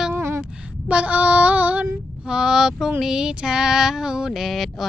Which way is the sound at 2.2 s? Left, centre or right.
Centre.